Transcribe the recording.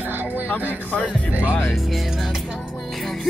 How many cars did you buy?